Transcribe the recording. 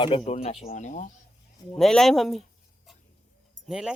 Powder ટોળ નાખવાની હો. નહીં લાય મમ્મી, નહીં લાય.